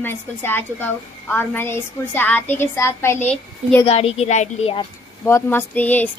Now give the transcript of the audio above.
मैं स्कूल से आ चुका हूँ और मैंने स्कूल से आते के साथ पहले ये गाड़ी की राइड ली यार, बहुत मस्त है ये।